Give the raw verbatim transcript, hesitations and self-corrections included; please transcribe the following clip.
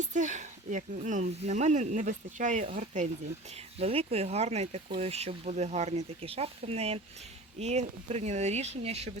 Як, ну, на мене не вистачає гортензії. Великої, гарної такої, щоб були гарні такі шапки в неї. І прийняли рішення, щоб